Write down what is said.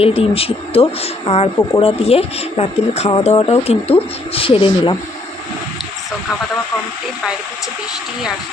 ডিম সিদ্ধ আর পকোড়া দিয়ে রাত্রির খাওয়া দাওয়াটাও কিন্তু সেরে নিলাম। সো খাওয়া দাওয়া কমপ্লিট, বাইরে হচ্ছে বৃষ্টি আর।